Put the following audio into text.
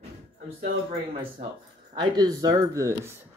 I'm celebrating myself. I deserve this.